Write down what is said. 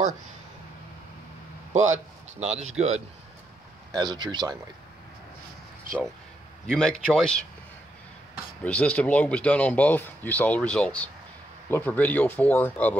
But it's not as good as a true sine wave. So you make a choice. Resistive load was done on both. You saw the results. Look for video 4 of